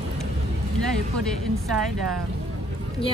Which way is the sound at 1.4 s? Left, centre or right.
Centre.